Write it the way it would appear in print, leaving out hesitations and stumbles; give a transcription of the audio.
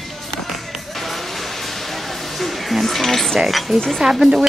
Fantastic. They just happened to